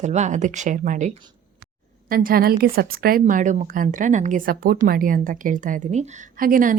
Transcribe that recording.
ಅಲ್ವಾ, ಅದಕ್ಕೆ ಶೇರ್ ಮಾಡಿ. ನನ್ನ ಚಾನಲ್ಗೆ ಸಬ್ಸ್ಕ್ರೈಬ್ ಮಾಡೋ ಮುಖಾಂತರ ನನಗೆ ಸಪೋರ್ಟ್ ಮಾಡಿ ಅಂತ ಕೇಳ್ತಾ ಇದ್ದೀನಿ. ಹಾಗೆ ನಾನು.